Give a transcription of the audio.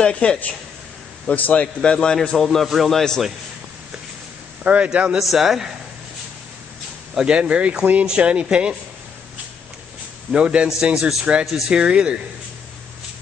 Hitch. Looks like the bed liner's holding up real nicely. All right, down this side. Again, very clean, shiny paint. No dents, stings, or scratches here either.